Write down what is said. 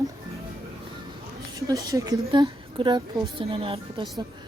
Şu da şekilde Grel porseleni arkadaşlar.